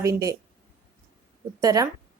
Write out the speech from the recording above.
ഉത്തരം.